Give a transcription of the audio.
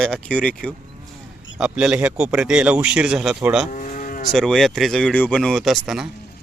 आखीव रेखीव. आपल्याला ह्या कोपऱ्यात यायला उशीर झाला थोडा, सर्व यात्रेचा व्हिडिओ बनवत असताना.